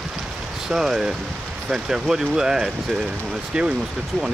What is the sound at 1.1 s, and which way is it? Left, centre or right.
Speech, centre.